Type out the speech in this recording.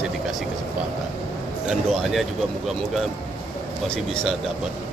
Dikasih kesempatan dan doanya juga moga-moga masih bisa dapat.